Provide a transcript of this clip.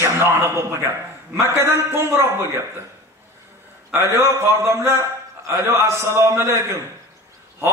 Aniq bo'lib qolgan. Makkadan qo'ng'iroq bo'lyapti. Alo, qordomla, alo, assalomu alaykum.